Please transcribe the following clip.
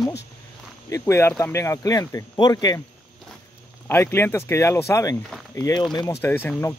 Y cuidar también al cliente, porque hay clientes que ya lo saben y ellos mismos te dicen no.